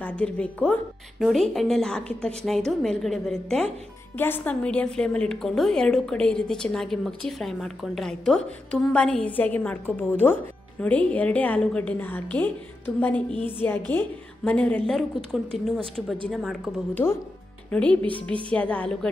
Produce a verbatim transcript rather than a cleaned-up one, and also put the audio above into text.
ಕಾದಿರಬೇಕು. ನೋಡಿ, ಎಣ್ಣೆಲಿ ಹಾಕಿದ ತಕ್ಷಣ ಇದು ಮೇಲ್ಗಡೆ ಬರುತ್ತೆ. ಗ್ಯಾಸ್ನ ಮೀಡಿಯಂ ಫ್ಲೇಮಲ್ಲಿ ಇಟ್ಕೊಂಡು ಎರಡೂ ಕಡೆ ಈ ರೀತಿ ಚೆನ್ನಾಗಿ ಮಗ್ಚಿ ಫ್ರೈ ಮಾಡ್ಕೊಂಡ್ರೆ ಆಯಿತು. ತುಂಬಾ ಈಸಿಯಾಗಿ ಮಾಡ್ಕೋಬಹುದು. ನೋಡಿ, ಎರಡೇ ಆಲೂಗಡ್ಡೆನ ಹಾಕಿ ತುಂಬಾ ಈಸಿಯಾಗಿ ಮನೆಯವರೆಲ್ಲರೂ ಕೂತ್ಕೊಂಡು ತಿನ್ನುವಷ್ಟು ಬಜ್ಜಿನ ಮಾಡ್ಕೋಬಹುದು. ನೋಡಿ, ಬಿಸಿ ಬಿಸಿಯಾದ ಆಲೂಗಡ್ಡೆ.